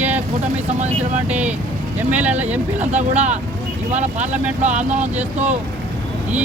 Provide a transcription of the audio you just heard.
కూటమికి సంబంధించినటువంటి ఎమ్మెల్యేల ఎంపీలంతా కూడా ఇవాళ పార్లమెంట్లో ఆందోళన చేస్తూ ఈ